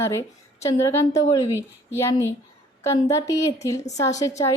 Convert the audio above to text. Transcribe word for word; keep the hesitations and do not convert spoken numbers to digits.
चंद्रकांत वळवी यांनी कंदाटी येथील सहाशे चाळीस.